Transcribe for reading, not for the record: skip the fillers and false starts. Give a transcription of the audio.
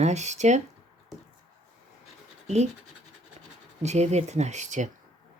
I 19.